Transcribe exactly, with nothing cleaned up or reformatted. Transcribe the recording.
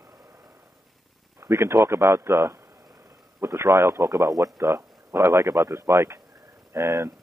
We can talk about, uh, with this ride, I'll talk about what, uh, what I like about this bike. And